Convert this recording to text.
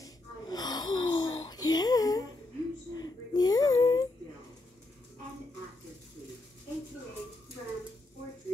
Oh, yeah. Yeah. And active sleep, aka REM or.